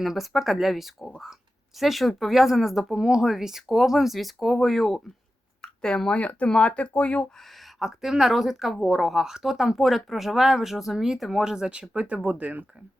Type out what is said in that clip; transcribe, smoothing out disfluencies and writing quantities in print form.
Небезпека для військових. Все, що пов'язане з допомогою військовим, з військовою темою, тематикою, активна розвідка ворога. Хто там поряд проживає, ви ж розумієте, може зачепити будинки.